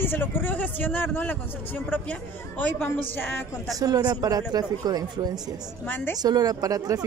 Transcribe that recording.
Se le ocurrió gestionar, ¿no?, la construcción propia. Hoy vamos ya a contar. Solo era para tráfico de influencias. ¿Mande? Solo era para tráfico.